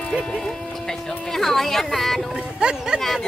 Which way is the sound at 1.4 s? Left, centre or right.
Centre.